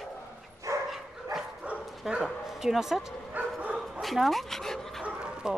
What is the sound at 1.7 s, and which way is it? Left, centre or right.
Bow-wow, centre.